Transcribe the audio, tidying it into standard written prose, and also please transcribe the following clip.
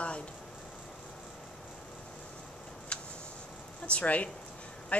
That's right. I